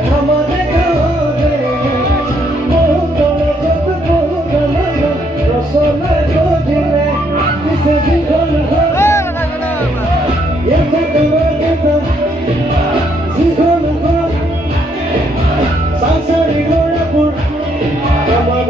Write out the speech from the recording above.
আমাৰ গাঁৱতে বহু কলেজত বহু গানৰ ৰচনা কৰিলে। পিছে যিখন ঘৰ ইয়াত এটা যিখন ঘৰ চাংচাৰি ল'ৰাবোৰ আমাৰ।